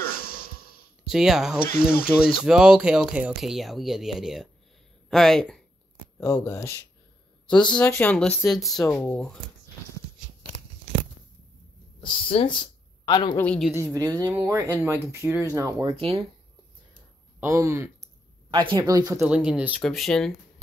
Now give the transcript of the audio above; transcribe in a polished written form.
So yeah, I hope you enjoy this video. Okay, yeah, we get the idea. Alright. Oh gosh. So this is actually unlisted, so since I don't really do these videos anymore and my computer is not working, I can't really put the link in the description.